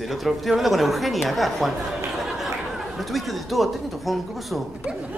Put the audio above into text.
El otro. Estoy hablando con Eugenia acá, Juan. No estuviste del todo atento, Juan. ¿Qué pasó?